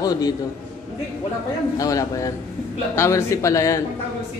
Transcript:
Ako dito. Hindi, wala pa yan. Ah, wala pa yan. Tower C pala yan. Pang Tower C.